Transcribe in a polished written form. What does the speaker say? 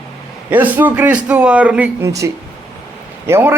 యేసుక్రీస్తు వారిని నుంచి ఎవరు.